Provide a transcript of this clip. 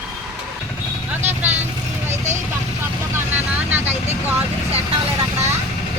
Okay friends, ఇవైతే ఈ పక్క షాప్లో కొన్నాను. నాకైతే గాజులు సెట్ అవ్వలేదు అక్కడ.